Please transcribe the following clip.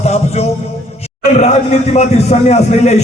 આપજો. રાજનીતિમાંથી સંન્યાસ લઈ લે.